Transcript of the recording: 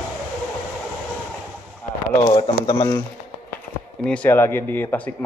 Halo teman-teman, ini saya lagi di Tasik.